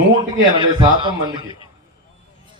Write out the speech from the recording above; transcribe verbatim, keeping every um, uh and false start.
నూటికి ఎనభై శాతం మందికి.